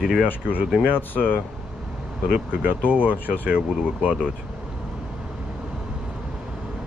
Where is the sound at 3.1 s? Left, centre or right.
Left.